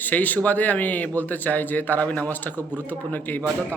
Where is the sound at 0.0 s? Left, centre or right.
Left.